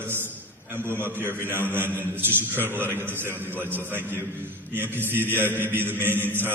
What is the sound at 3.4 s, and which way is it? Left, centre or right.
Mantra, right.